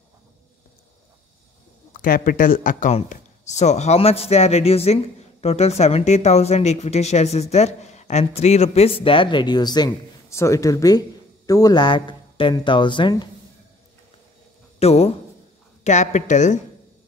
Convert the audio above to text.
Capital account. So how much they are reducing? Total 70,000 equity shares is there and 3 rupees they are reducing. So it will be 2,10,000 to capital.